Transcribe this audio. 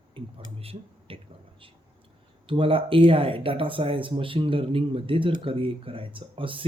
Information technology. तुम्हाला AI, data science, machine लर्निंगमध्ये जर करिअर करायचं असेल.